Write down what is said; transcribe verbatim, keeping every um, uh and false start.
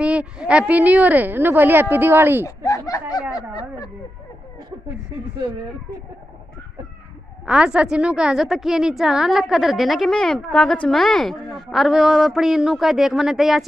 Happy new year नु बोली happy Diwali. आज सचिन नु कहा जो तकिए नीचे ना लक्का धर देना कि मैं कागज में, और वो अपनी नु कह देख मैंने तो।